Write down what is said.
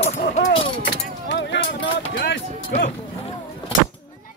Guys, go!